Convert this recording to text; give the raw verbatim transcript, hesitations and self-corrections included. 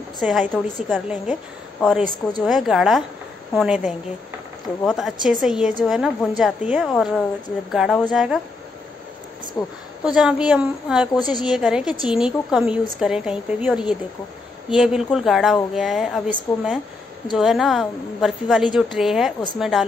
से हाई थोड़ी सी कर लेंगे और इसको जो है गाढ़ा होने देंगे। तो बहुत अच्छे से ये जो है ना भुन जाती है और जब गाढ़ा हो जाएगा इसको, तो जहाँ भी हम कोशिश ये करें कि चीनी को कम यूज़ करें कहीं पे भी। और ये देखो ये बिल्कुल गाढ़ा हो गया है। अब इसको मैं जो है ना बर्फ़ी वाली जो ट्रे है उसमें डाल।